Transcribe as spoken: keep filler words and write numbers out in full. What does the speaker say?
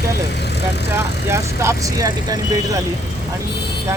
विद्यालय त्यांच्या या स्टाफशी या ठिकाणी भेट झाली आणि.